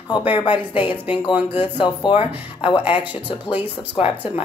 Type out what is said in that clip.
Hope everybody's day has been going good so far. I will ask you to please subscribe to my